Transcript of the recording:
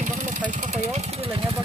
Bagwino phai sokphaio surilaina bagwi.